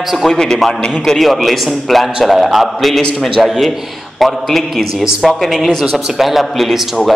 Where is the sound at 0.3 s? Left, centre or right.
Centre.